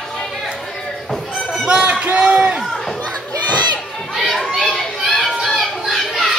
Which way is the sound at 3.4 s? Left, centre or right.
Left.